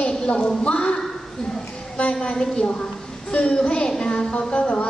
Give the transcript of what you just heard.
อกหล่อมาก ไม่ไม่ไม่เกี่ยวค่ะ คือพระเอกนะคะเขาก็แบบว่า